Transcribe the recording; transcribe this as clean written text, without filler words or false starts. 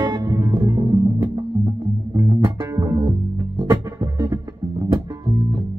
(no speech)